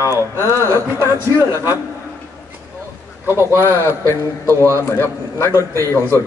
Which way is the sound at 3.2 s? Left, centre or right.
Right.